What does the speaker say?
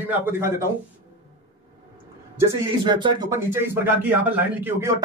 मैं आपको दिखा देता हूं। जैसे ये इस वेबसाइट के ऊपर नीचे इस प्रकार की यहाँ पर लाइन लिखी होगी और।